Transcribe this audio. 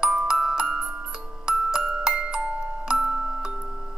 (no speech)